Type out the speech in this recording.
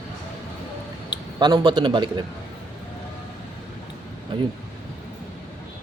Paano ba ito nabalik rin? Ayun.